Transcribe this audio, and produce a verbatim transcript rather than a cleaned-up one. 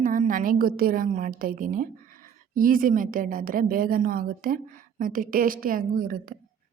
ನಾನು ನನಗೆ ಗೊತ್ತಿರೋಂಗೆ ಮಾಡ್ತಾಯಿದ್ದೀನಿ. ಈಸಿ ಮೆಥಡ್ ಆದರೆ ಬೇಗನೂ ಆಗುತ್ತೆ ಮತ್ತು ಟೇಸ್ಟಿಯಾಗೂ ಇರುತ್ತೆ.